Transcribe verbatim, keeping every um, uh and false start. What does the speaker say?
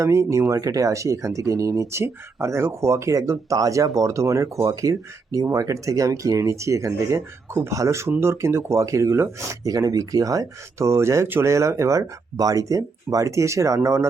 আমি নিউ মার্কেটে আসি, এখান থেকে নিয়ে নিচ্ছি। আর দেখো খোয়া ক্ষীর একদম তাজা বর্ধমানের খোয়া ক্ষীর নিউ মার্কেট থেকে আমি কিনে নিচ্ছি এখান থেকে। খুব ভালো সুন্দর কিন্তু খোয়া ক্ষীরগুলো এখানে বিক্রি হয়। তো যাই হোক, চলে এলাম এবার বাড়িতে। বাড়িতে এসে রান্নাবান্না।